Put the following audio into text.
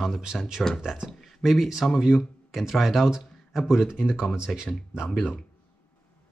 100% sure of that. Maybe some of you can try it out and put it in the comment section down below.